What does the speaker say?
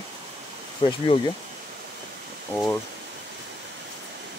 Fresh भी हो गया और।